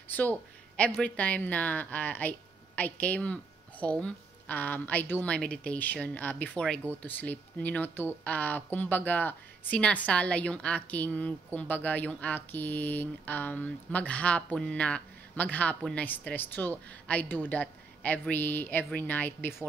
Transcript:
So every time na I came home, I do my meditation before I go to sleep, to kumbaga sinasala yung aking, kumbaga yung aking maghapon na stress. So I do that every night before.